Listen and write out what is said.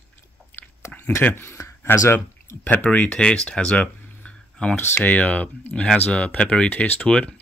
Okay, has a peppery taste, has a, I want to say, it has a peppery taste to it.